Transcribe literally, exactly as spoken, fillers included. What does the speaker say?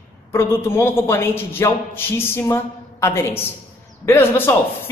Produto monocomponente de altíssima aderência. Beleza, pessoal?